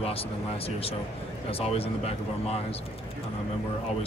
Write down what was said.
Lost to them last year, so that's always in the back of our minds, and we're always